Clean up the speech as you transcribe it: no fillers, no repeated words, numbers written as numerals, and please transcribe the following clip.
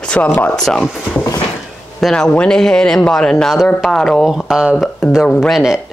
So I bought some. Then I went ahead and bought another bottle of the Rennet.